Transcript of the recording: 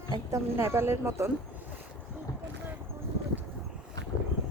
একদম নেপালের মতন।